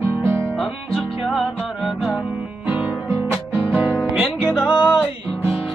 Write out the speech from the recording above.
Ynjyk ýarlardan. Men gedaý.